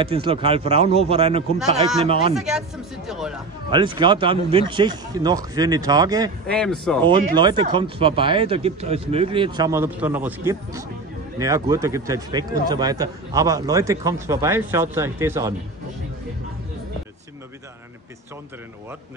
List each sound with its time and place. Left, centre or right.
0.0 s speech: centre
2.3 s speech: centre
3.7 s speech: centre
6.4 s speech: centre
7.1 s speech: centre